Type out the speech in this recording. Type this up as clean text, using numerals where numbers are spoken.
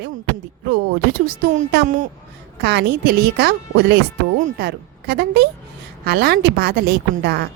ఉంటుంది, రోజు చూస్తూ ఉంటాము, కానీ తెలియక వదిలేస్తూ ఉంటారు కదండి. అలాంటి బాధ లేకుండా.